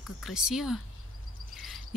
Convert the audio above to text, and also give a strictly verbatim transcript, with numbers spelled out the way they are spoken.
Как красиво.